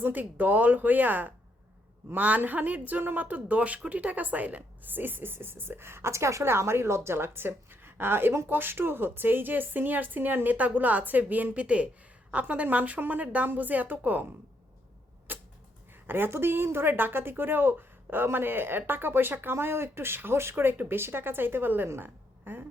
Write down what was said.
রাজনৈতিক দল হইয়া মানহানির জন্য মাত্র 10 কোটি টাকা চাইলেন। C C C C C. আজকে আসলে আমারই লজ্জা লাগছে এবং কষ্টও হচ্ছে। এই যে সিনিয়র সিনিয়র নেতাগুলো আছে বিএনপিতে, আপনাদের মান সম্মানের দাম বুঝি এত কম? আর এতদিন ধরে ডাকাতি করেও মানে টাকা পয়সা কামায়ও একটু সাহস করে একটু বেশি টাকা চাইতে পারলেন না, হ্যাঁ?